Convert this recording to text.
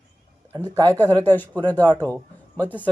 आणि काय काय झालं त्याविषयी पुन्हा एकदा आठव. मग ते.